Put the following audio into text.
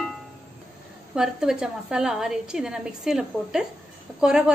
வறுத்து வச்ச மசாலா ஆறிடுச்சு. இதை நான் மிக்சியில் போட்டு கொர.